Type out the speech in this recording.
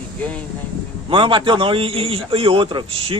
Ninguém, nem, Não bateu não. E outra, Chico.